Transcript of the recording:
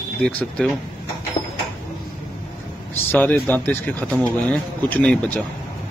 देख सकते हो सारे दांत इसके खत्म हो गए हैं, कुछ नहीं बचा।